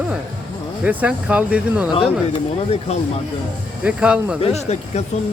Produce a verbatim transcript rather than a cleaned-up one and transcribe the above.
Değil mi? Ve sen kal dedin ona, değil mi? Kal dedim ona ve kalmadı. Ve kalmadı. beş dakika sonra.